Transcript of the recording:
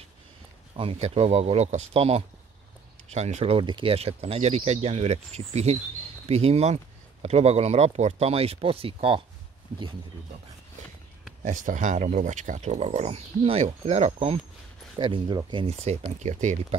Amiket lovagolok, az Tama. Sajnos a Lordi kiesett a negyedik egyenlőre, kicsit pihin van. Hát lovagolom Rapport, Tama és Poszika. Gyönyörű babám. Ezt a három lovacskát lovagolom. Na jó, lerakom, elindulok én itt szépen ki a téli.